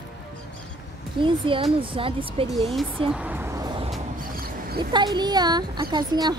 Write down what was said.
15 anos já de experiência. E tá ali, ó, a casinha.